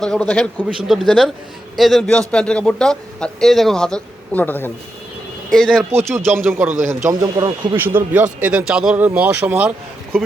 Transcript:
কাপড় দেখেন, খুবই সুন্দর ডিজাইনের। এই দেখেন বিয়স প্যান্টের কাপড়টা, আর এই দেখেন হাতের ওনাটা দেখেন। এই দেখেন প্রচুর জমজম কটন দেখেন, জমজম কটন খুবই সুন্দর বিয়স। এই দেখেন চাদরের মহাসমাহার, খুবই।